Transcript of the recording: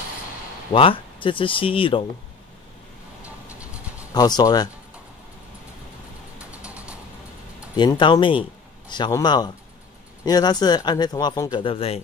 哇，这只蜥蜴龙好熟了。镰刀妹、小红帽啊，因为它是暗黑童话风格，对不对？